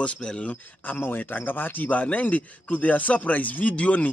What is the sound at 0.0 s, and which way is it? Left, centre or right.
Speech, left.